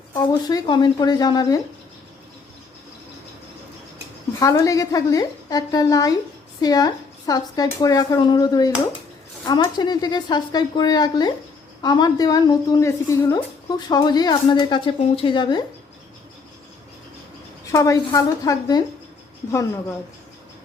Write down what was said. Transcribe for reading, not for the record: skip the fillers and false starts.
অবশ্যই কমেন্ট করে জানাবেন। ভালো লেগে থাকলে একটা like, share, subscribe করে রাখার অনুরোধ রইল। আমার চ্যানেলটাকে সাবস্ক্রাইব করে রাখলে আমার দেওয়া নতুন রেসিপিগুলো খুব সহজেই আপনাদের কাছে পৌঁছে যাবে। সবাই ভালো থাকবেন। ধন্যবাদ।